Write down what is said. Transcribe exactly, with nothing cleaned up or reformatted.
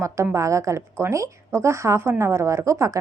మొత్తం బాగా కలుపుకొని ఒక half an hour వరకు పక్కన.